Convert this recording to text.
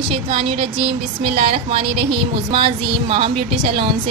शैतानिर्रजीम, बिस्मिल्लाहिर्रहमानिर्रहीम। उज़्मा अज़ीम Maham beauty salon से।